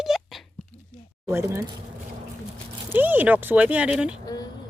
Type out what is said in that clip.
สวยตรงนั้น นี่ดอกสวยพี่อารีดูนี่ เออ